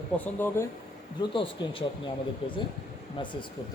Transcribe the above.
পছন্দ হবে দ্রুত স্ক্রিনশট নিয়ে আমাদের পেজে মেসেজ করতে।